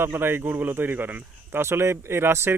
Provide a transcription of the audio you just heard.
আপনারা এই গুড়গুলো তৈরি করেন। তো আসলে এই রাজশাহীর।